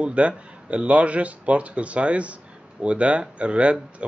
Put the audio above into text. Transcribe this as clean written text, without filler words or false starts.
ده ال largest particle size وده ال red.